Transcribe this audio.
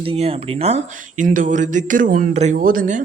அப்படின்னா இந்த ஒரு திக்ர் ஒன்றை ஓதுங்க.